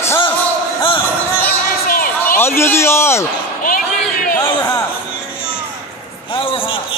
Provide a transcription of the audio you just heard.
Half. Half. Under the arm. Power half. Power half.